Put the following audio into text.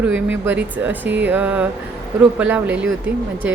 पूर्वी मी बरीच अशी रोपं लावलेली होती, म्हणजे.